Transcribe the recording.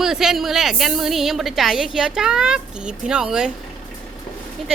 ມື້ເຊັນມື້ແລກ ยันมื้อนี้ยังบ่ได้จ่ายยายเขียวจักกีบพี่น้องเอ้ย มีแต